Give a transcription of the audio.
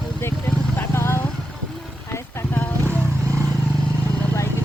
দেখতে খুব তাকাও, আয়েস তাকাও। আমরা বাইকে।